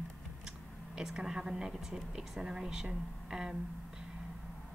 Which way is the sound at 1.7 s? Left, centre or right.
Centre.